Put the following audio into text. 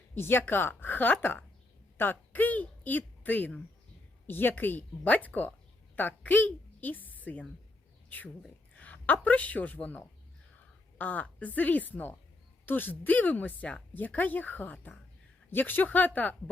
Яка хата, такий і тин. Який батько, такий і син. Чули. А про що ж воно? А звісно, тож дивимося, яка є хата. Якщо хата